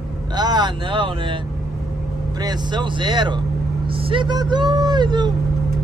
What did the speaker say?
Ah, não, né? Pressão zero. Você tá doido?